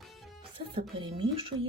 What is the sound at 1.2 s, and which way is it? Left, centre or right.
Speech, centre.